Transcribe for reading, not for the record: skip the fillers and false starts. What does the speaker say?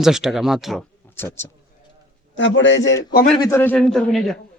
50 টাকা মাত্র। আচ্ছা আচ্ছা। তারপরে এই যে কমের ভিতরে যে নিতে পারবেন এটা।